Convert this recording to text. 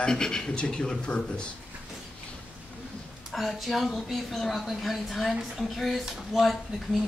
Particular purpose. Gianna Volpe for the Rockland County Times. I'm curious what the communication